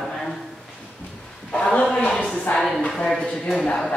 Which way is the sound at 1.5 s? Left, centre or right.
Left.